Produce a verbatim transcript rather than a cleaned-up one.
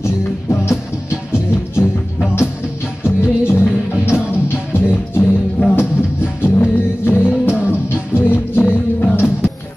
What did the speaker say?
J J J J J J J J J.